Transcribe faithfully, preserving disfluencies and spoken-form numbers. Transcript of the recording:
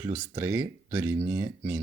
Плюс три дорівнює мінус.